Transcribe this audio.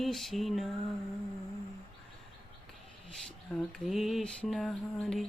Krishna Krishna Krishna Hare.